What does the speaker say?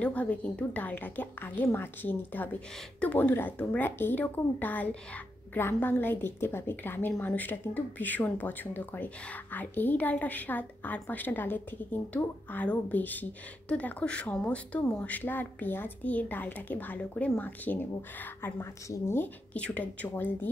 ভালোভাবে কিন্তু ডালটাকে আগে মাখিয়ে নিতে হবে। তো বন্ধুরা, তোমরা এই রকম ডাল গ্রাম বাংলায় দেখতে পাবে, গ্রামের মানুষরা কিন্তু ভীষণ পছন্দ করে। আর এই ডালটার স্বাদ আর পাঁচটা ডালের থেকে কিন্তু আরও বেশি। তো দেখো, সমস্ত মশলা আর পেঁয়াজ দিয়ে ডালটাকে ভালো করে মাখিয়ে নেব। আর মাখিয়ে নিয়ে কিছুটা জল দিয়ে।